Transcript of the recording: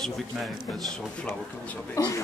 Alsof ik mij met zo'n flauwekul zou bezighouden.